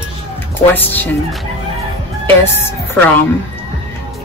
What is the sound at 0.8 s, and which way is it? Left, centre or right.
Speech, centre.